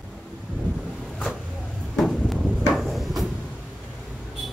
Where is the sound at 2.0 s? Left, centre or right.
Centre.